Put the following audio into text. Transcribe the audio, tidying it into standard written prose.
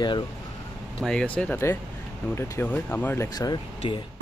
আৰু মাইক আছে তাতে, মেমতে থিয় হৈ আমাৰ লেকচাৰ দিয়ে।